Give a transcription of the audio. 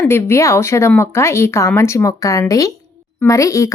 దివ్య ఔషధం మొక్క ఈ కామంచి మొక్క అండి. మరి ఈ